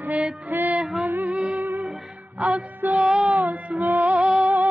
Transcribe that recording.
रहे थे हम, अफसोस वो।